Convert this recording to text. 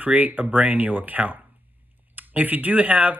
Create a brand new account. If you do have